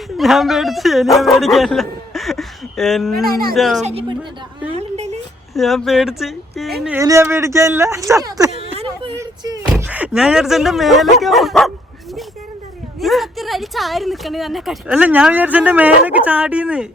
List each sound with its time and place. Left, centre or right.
0.2 s a woman's voice: centre
3.8 s speech: right
4.7 s a sound: right
5.5 s a woman's voice: centre; by 9.1 s right
9.1 s a sound: centre
11.2 s a woman's voice: centre
13.0 s a woman's voice: centre